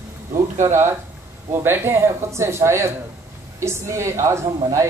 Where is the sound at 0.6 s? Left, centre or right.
Right.